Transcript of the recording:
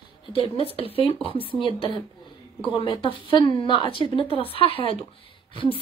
هادي البنات 2500 درهم، gourmette فنه. عرفتي البنات راه صحاح هادو.